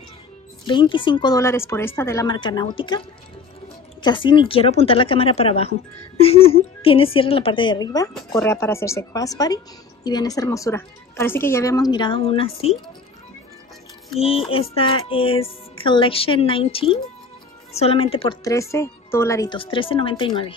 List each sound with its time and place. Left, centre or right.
0.7 s a woman's voice: centre
14.5 s a woman's voice: centre